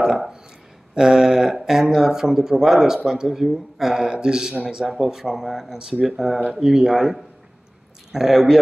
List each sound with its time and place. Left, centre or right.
0.9 s speech: centre
4.1 s speech: right
4.6 s speech: centre